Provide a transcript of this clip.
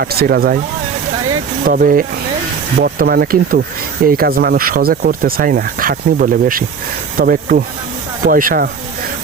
ছিঁড়া যায়। তবে বর্তমানে কিন্তু এই কাজ মানুষ সহজে করতে চায় না, খাটনি বলে বেশি। তবে একটু পয়সা।